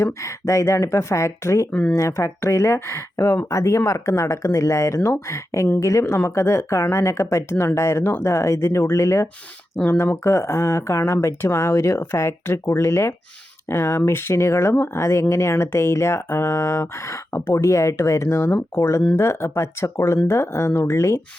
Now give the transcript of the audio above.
ഇതാണിപ്പോൾ factory. ഫാക്ടറിയിൽ അധികം work നടക്കുന്നില്ലായിരുന്നു, എങ്കിലും നമുക്കത് കാണാനൊക്കെ പറ്റുന്നുണ്ടായിരുന്നു. ഇതിന്റെ ഉള്ളിൽ നമുക്ക് കാണാൻ പറ്റും ആ ഒരു ഫാക്ടറിക്കുള്ളിലെ മെഷീനുകളും അതെങ്ങനെയാണ് തേയില പൊടിയായിട്ട് വരുന്നതെന്നും കൊളുന്ത്, പച്ചക്കൊളുന്ത് നുള്ളി.